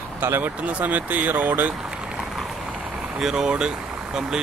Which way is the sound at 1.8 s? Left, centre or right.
Centre.